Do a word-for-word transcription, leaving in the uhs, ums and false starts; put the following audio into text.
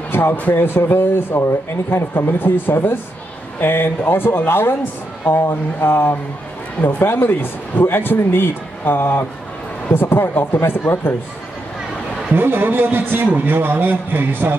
Child care service or any kind of community service, and also allowance on um, you know families who actually need uh, the support of domestic workers. 如果有呢一啲支援嘅話咧，其實。